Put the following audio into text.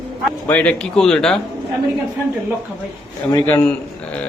ভাই, এটা কি কবুতর এটা? আমেরিকান ফ্যান্টেল লক্ষা ভাই। আমেরিকান।